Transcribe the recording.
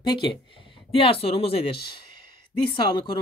Peki diğer sorumuz nedir? Diş sağlığını korumak.